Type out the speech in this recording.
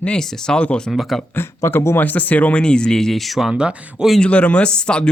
Neyse, sağlık olsun bakalım. Bakın bu maçta seremoni izleyeceğiz şu anda. Oyuncularımız stadyum.